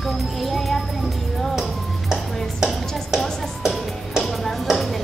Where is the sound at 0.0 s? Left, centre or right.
Centre.